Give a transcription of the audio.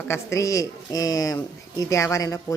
ఒక స్త్రీ ఈ దేవాలయంలో పూజ.